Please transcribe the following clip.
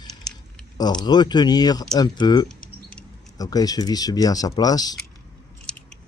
Retenir un peu. Donc là, il se visse bien à sa place.